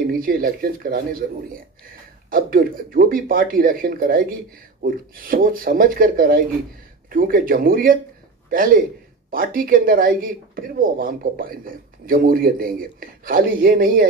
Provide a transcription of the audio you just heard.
नीचे इलेक्शंस कराने ज़रूरी हैं। अब जो भी पार्टी इलेक्शन कराएगी वो सोच समझ कर कराएगी, क्योंकि जमहूरियत पहले पार्टी के अंदर आएगी, फिर वो अवाम को जमहूरियत देंगे। खाली ये नहीं है।